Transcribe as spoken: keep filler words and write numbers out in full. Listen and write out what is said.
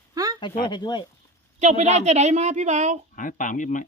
ใส่ถ้วยใส่ถ้วย เจ้าไปได้แต่ไหนมาพี่บ่าว หาป่ามีไหม